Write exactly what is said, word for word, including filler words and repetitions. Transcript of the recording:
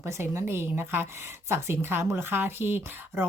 เปอร์เซ็นต์นั่นเองนะคะ จากสินค้ามูลค่าที่